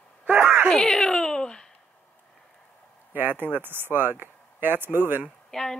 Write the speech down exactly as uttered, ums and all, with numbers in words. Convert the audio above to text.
Ew. Yeah, I think that's a slug. Yeah, it's moving. Yeah, I